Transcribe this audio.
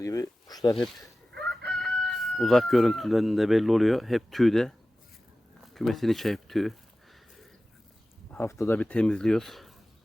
Gibi kuşlar hep uzak görüntüden de belli oluyor. Hep tüyde. Kümesin içi hep tüy. Haftada bir temizliyoruz.